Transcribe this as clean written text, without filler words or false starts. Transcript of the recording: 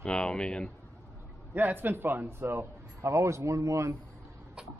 Oh man. Yeah, it's been fun. So I've always worn one.